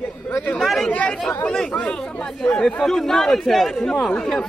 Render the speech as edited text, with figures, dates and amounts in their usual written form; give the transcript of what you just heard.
Do not engage the police. They fucking military. Come on, we can't.